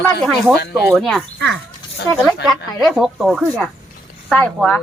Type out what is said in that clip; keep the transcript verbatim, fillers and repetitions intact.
มาสิให้หกตัวเนี่ย ค่ะ แม่ก็เลยจัดให้เลยหกตัวคือเนี่ยซ้ายขวา